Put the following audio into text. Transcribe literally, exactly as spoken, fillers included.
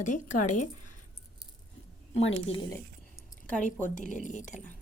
मध्ये काळे मणी दिलेले आहेत, काळी पोत दिलेली आहे त्याला.